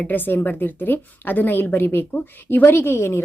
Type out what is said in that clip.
Address ಏನು ಬರ್ದಿರ್ತೀರಿ ಅದನ್ನು ಇಲ್ಲಿ ಬರಿಬೇಕು. ಇವರಿಗೆ ಏನಿರುತ್ತೆ.